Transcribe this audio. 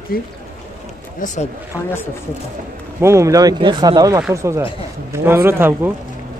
Бо муомила мекунӣ, ходовой мотор соза. Номеро табгу.